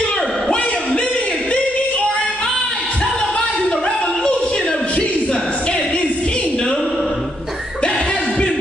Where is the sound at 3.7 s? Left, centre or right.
Left.